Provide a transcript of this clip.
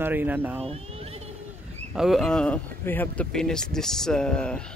Marina now. We have to finish this.